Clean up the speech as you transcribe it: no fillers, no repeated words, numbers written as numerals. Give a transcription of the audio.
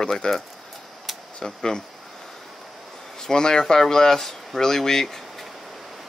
Like that. So boom. Just one layer of fiberglass, really weak.